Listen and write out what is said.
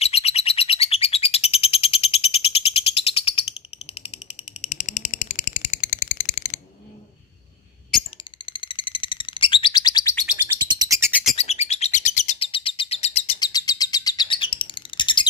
(no speech)